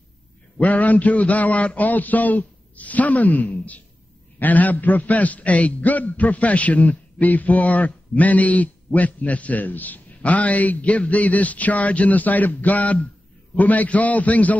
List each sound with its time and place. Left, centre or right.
0.6 s a man's voice: left